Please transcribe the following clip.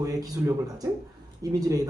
기술력을 가진 이미지 레이더.